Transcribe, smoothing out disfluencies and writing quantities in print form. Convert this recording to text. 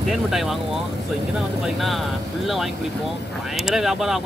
தேன் மிட்டாய் வாங்குவோம். ஸோ இங்கே தான் வந்து பார்த்தீங்கன்னா ஃபுல்லாக வாங்கி குடிப்போம். பயங்கர வியாபாரம் ஆகும்.